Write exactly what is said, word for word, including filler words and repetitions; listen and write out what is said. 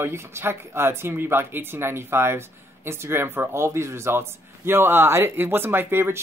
You can check uh, Team Reebok eighteen ninety-five's Instagram for all of these results. You know, uh, I, it wasn't my favorite.